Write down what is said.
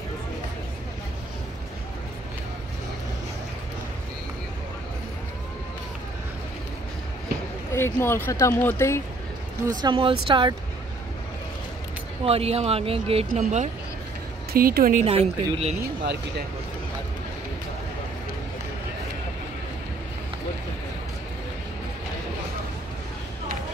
एक मॉल ख़त्म होते ही दूसरा मॉल स्टार्ट। और ये हम आ गए गेट नंबर 329 पे। खजूर लेनी है, मार्केट है।